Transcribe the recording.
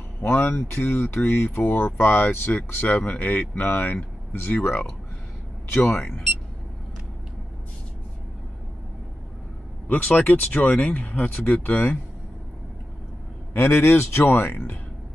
1, 2, 3, 4, 5, 6, 7, 8, 9, 0. Join. Looks like it's joining. That's a good thing. And it is joined.